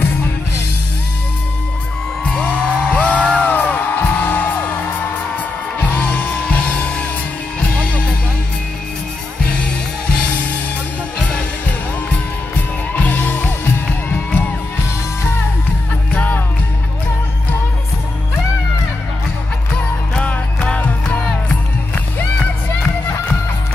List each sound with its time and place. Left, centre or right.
2.2 s music: centre
10.1 s music: left
12.1 s music: left
16.2 s music: left
20.6 s music: centre